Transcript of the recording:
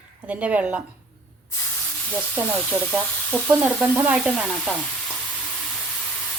അതിന്റെ വെള്ളം ജസ്റ്റ് ഒന്ന് ഒഴിച്ചു കൊടുക്കുക. ഉപ്പ് നിർബന്ധമായിട്ടും വേണം കേട്ടോ.